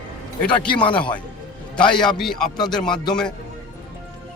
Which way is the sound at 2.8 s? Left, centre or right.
Centre.